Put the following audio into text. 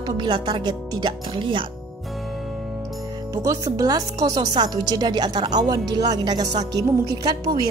Apabila target tidak terlihat. Pukul 11.01 jeda di antara awan di langit Nagasaki memungkinkan perwira.